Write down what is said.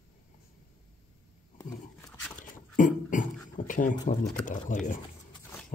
Okay, we'll have a look at that later.